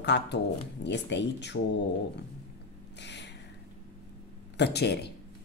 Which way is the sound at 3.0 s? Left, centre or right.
Left.